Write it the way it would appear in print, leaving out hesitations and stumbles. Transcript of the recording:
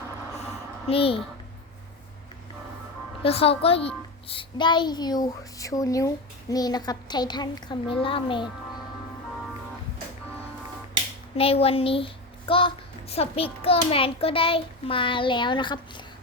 นี่ แล้วเขาก็ได้ยูชูนิ้วนี่นะครับ Titan Cameraman ในวันนี้ก็Speakerman ก็ได้มาแล้วนะครับ